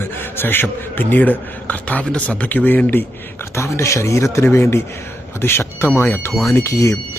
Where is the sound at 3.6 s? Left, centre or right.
Left.